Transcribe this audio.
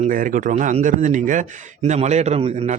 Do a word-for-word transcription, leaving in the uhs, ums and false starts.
அங்கே இறக்கி விட்ருவாங்க. அங்கேருந்து நீங்கள் இந்த மலையேற்றம்.